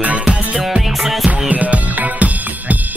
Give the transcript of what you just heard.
It faster, makes us stronger.